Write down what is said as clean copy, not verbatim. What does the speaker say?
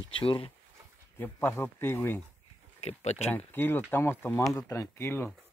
Churro. ¿Qué pasó, Piwi? ¿Qué pacho? Tranquilo, estamos tomando tranquilo.